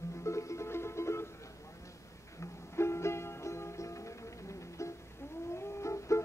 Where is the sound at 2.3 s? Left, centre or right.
Left.